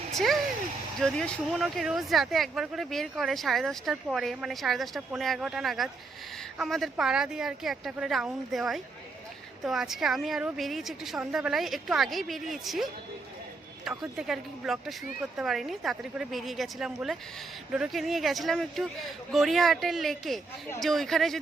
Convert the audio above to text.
যদিও সুমন ওকে রোজ রাতে একবার করে বের করে 10:30টার পরে, মানে 10:30 10:45 নাগাদ আমাদের পাড়া দিয়ে আর কি একটা করে রাউন্ড দেওয়ায়। তো আজকে আমি আরও বেরিয়েছি একটু সন্ধ্যাবেলায়, একটু আগেই বেরিয়েছি, তখন থেকে আর কি ব্লগটা শুরু করতে পারিনি, তাড়াতাড়ি করে বেরিয়ে গেছিলাম বলে। ডোডোকে নিয়ে গেছিলাম একটু গড়িয়াহাটের লেকে, যে ওইখানে যদি।